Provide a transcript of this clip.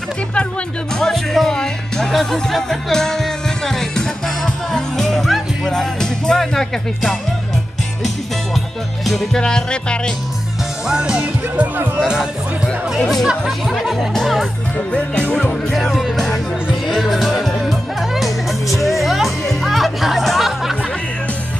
T'es pas loin de moi, je crois. Attends, je suis en train de te la réparer. Voilà, c'est toi, Anna, qui a fait ça. Et si c'est toi? Attends, je vais te la réparer.